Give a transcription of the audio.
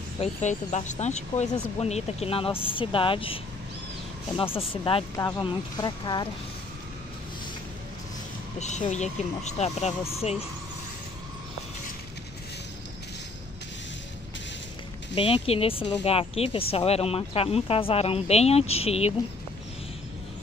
Foi feito bastante coisas bonitas aqui na nossa cidade. A nossa cidade estava muito precária. Deixa eu ir aqui mostrar para vocês. Bem aqui nesse lugar aqui, pessoal, era um casarão bem antigo.